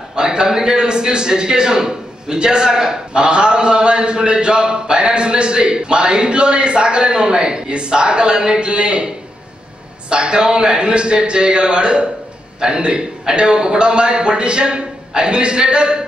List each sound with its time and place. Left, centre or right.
0.1 s a sound: right
0.5 s a man's voice: right
10.0 s a man's voice: right